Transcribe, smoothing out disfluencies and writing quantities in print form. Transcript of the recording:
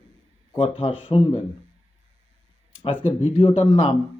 কথা শুনবেন। আজকের ভিডিওটার নাম।